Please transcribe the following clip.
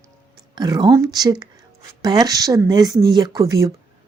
Ромчик вперше не зніяковів.